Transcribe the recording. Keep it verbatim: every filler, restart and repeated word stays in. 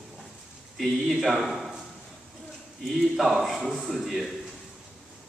第一章一到十四节。